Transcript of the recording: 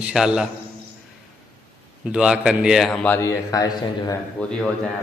इंशाअल्लाह दुआ करनी है हमारी ये ख्वाहिशें जो हैं पूरी हो जाएं।